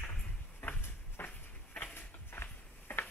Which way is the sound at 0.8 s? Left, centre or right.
Left.